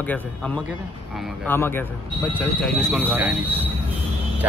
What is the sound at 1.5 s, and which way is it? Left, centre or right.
Speech, centre.